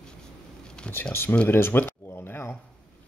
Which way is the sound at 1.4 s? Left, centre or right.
Left.